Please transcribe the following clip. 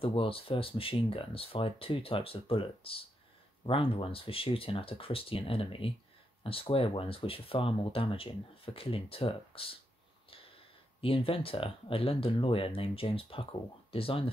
The world's first machine guns fired two types of bullets, round ones for shooting at a Christian enemy, and square ones which were far more damaging, for killing Turks. The inventor, a London lawyer named James Puckle, designed the